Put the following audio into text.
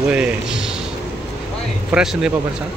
Wes. Fresh ini pemirsa.